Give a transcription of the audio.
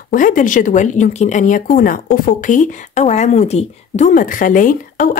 وهذا الجدول يمكن أن يكون أفقي أو عمودي، ذو مدخلين أو.